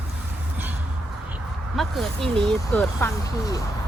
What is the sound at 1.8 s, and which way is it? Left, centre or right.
Speech, centre.